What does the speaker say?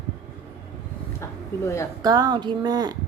อ่ะพี่เลยอ่ะ ก็ที่แม่